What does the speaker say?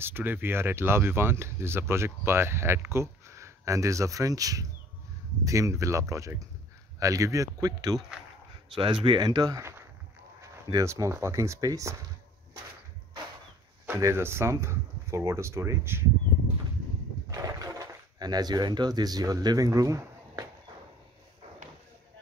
Today we are at La Vivante. This is a project by ADCO and this is a French themed villa project. I'll give you a quick tour. So as we enter, there's a small parking space and there's a sump for water storage. And as you enter, this is your living room.